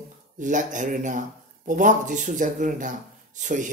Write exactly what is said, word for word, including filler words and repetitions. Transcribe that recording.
lat harina ปบ้าจิสุจักรนะสวย。